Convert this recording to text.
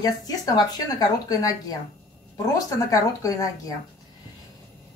Я, естественно, вообще на короткой ноге. Просто на короткой ноге.